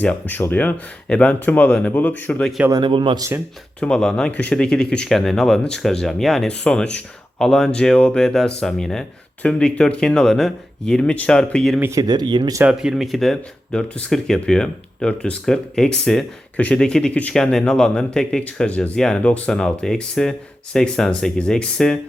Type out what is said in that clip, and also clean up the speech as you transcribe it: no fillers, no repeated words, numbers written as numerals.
Yapmış oluyor. Ben tüm alanı bulup şuradaki alanı bulmak için tüm alandan köşedeki dik üçgenlerin alanını çıkaracağım. Yani sonuç alan COB dersem yine tüm dikdörtgenin alanı 20 çarpı 22'dir. 20 çarpı 22 de 440 yapıyor. 440 eksi köşedeki dik üçgenlerin alanlarını tek tek çıkaracağız. Yani 96 eksi 88 eksi.